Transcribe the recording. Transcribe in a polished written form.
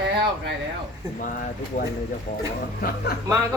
แล้วใกล้แล้ว มาทุกวันเลยเจ้าของ มาก็